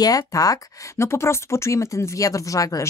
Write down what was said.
tak? No po prostu poczujemy ten wiatr w żagle.